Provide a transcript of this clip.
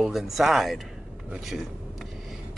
Inside, which is.